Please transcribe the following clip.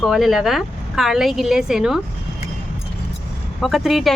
ఇలాగా కాళ్ళ గిల్లేసాను. ఒక 3.